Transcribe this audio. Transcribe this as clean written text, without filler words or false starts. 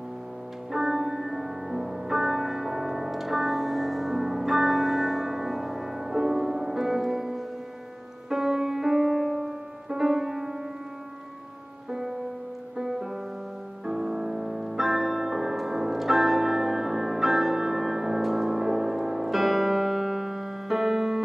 (no speech)